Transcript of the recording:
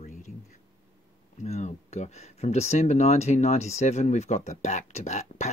Reading. Oh, God. From December 1997, we've got the back-to-back.